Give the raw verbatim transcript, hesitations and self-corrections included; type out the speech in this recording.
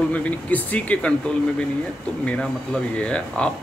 में भी नहीं, किसी के कंट्रोल में भी नहीं है। तो मेरा मतलब ये है, आप।